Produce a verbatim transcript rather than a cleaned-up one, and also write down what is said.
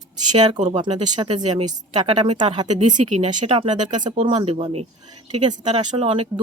Share করব আপনাদের সাথে যে আমি টাকাটা আমি তার হাতে দিছি কিনা সেটা আপনাদের কাছে প্রমাণ দেবো আমি, ঠিক আছে। তার আসলে অনেক।